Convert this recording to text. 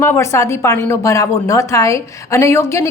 વરસાદી પાણીનો ભરાવો ન થાય અને યોગ્ય.